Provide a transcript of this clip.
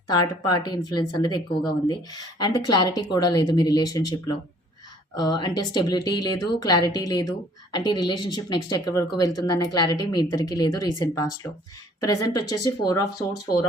Third party influence అనేది ఎక్కువగా ఉంది. అండ్ క్లారిటీ కూడా లేదు మీ రిలేషన్షిప్లో. అంటే స్టెబిలిటీ లేదు, క్లారిటీ లేదు. అంటే రిలేషన్షిప్ నెక్స్ట్ ఎక్కడి వరకు వెళ్తుందనే క్లారిటీ మీ ఇద్దరికి లేదు రీసెంట్ పాస్ట్లో. ప్రెజెంట్ వచ్చేసి 4 of swords, 4.